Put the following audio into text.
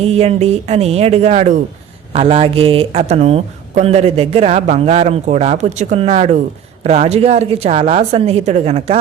ఇయ్యండి అని అడిగాడు. అలాగే అతను కొందరి దగ్గర బంగారం కూడా పుచ్చుకున్నాడు. రాజుగారికి చాలా సన్నిహితుడు గనక.